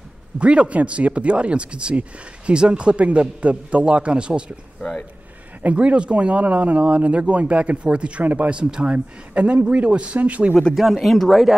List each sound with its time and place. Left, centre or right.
0.4 s speech: right
5.6 s speech: right
8.5 s speech: centre
10.7 s speech: centre